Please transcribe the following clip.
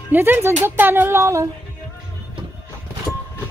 Nws twb ntxuav ntxuav tag nws los lawm.